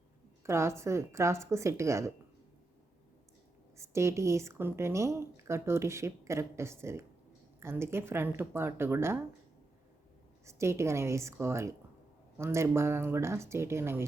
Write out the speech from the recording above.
క్రాస్కు set కాదు. Straight వేసుకుంటేనే katori shape correct వస్తుంది. అందుకే ఫ్రంట్ పార్ట్ కూడా స్ట్రేట్గానే వేసుకోవాలి. ముందరి భాగం కూడా స్ట్రేట్గానే.